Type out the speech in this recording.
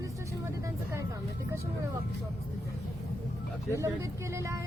Police स्टेशनमध्ये त्यांचं काय काम आहे? ते कशामुळे वापस वापस तिथे निलंबित केलेलं आहे?